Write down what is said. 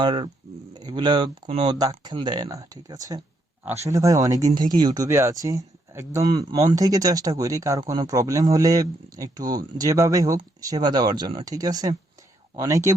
এগুলা কোনো দাখল দেয় না, ঠিক আছে। আসলে ভাই অনেকদিন থেকে ইউটিউবে আছি, একদম মন থেকে চেষ্টা করি কারো কোনো প্রবলেম হলে একটু যেভাবে হোক সেবা দেওয়ার জন্য, ঠিক আছে। অনেকে।